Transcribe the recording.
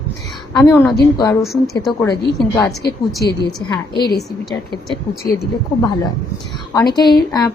আমি অন্যদিন রসুন থেতো করে দিই, কিন্তু আজকে কুচিয়ে দিয়েছি। হ্যাঁ, এই রেসিপিটার ক্ষেত্রে কুচিয়ে দিলে খুব ভালো হয়। অনেকেই